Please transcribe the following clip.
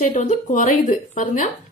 வந்து குறையுது பாருங்க.